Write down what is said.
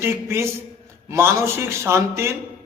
Piece, মানসিক শান্তির।